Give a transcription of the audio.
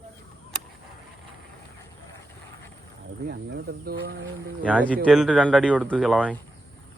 അത് അങ്ങനെ തടുത്ത് പോകാൻ. ഞാൻ ചിറ്റയിലിട്ട് രണ്ടടി കൊടുത്ത് ഇളവാൻ.